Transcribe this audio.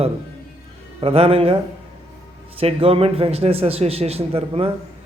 ప్రధానంగా state government pensioners association తరఫున.